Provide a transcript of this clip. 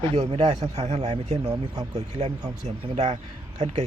ประโยชน์ไม่ได้ สังขารทั้งหลายไม่เที่ยงหนอ มีความเกิดขึ้นแล้วมีความเสื่อมธรรมดา ครั้นเกิด